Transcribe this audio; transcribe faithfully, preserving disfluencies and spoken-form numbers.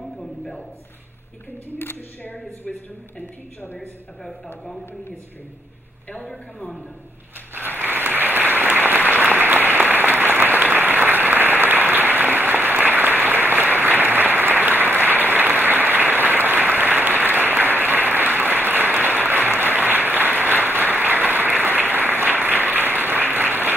Wampum belts. He continues to share his wisdom and teach others about Algonquin history. Elder Commanda.